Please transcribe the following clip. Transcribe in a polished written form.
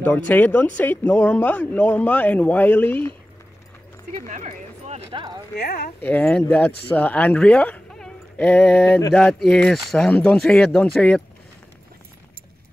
Don't say it, don't say it. Norma and Wiley. It's a good memory. It's a lot of dogs. Yeah. And that's Andrea. And that is, don't say it, don't say it.